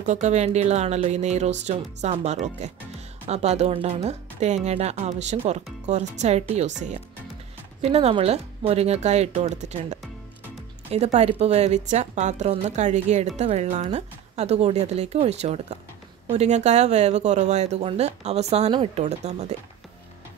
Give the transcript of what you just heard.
ഒക്കെ വേണ്ടിയുള്ളതാണല്ലോ ഈ നെയ് റോസ്റ്റും സാമ്പാറും ഒക്കെ. അപ്പോൾ അതുകൊണ്ടാണ് തേങ്ങയുടെ ആവശ്യം കുറച്ചായിട്ട് യൂസ് ചെയ്യുക. പിന്നെ നമ്മൾ മുരിങ്ങക്കായ ഇട്ട് കൊടുത്തിട്ടുണ്ട്. ഇത് പരിപ്പ് വേവിച്ച പാത്രം ഒന്ന് കഴുകിയെടുത്ത വെള്ളമാണ്, അതുകൂടി അതിലേക്ക് ഒഴിച്ചു കൊടുക്കാം. മുരിങ്ങക്കായ വേവ് കുറവായതുകൊണ്ട് അവസാനം ഇട്ട് കൊടുത്താൽ മതി.